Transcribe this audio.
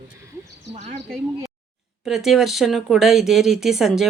ಪ್ರತಿ ವರ್ಷವೂ ಕೂಡ ಇದೇ ರೀತಿ ಸಂಜೆ.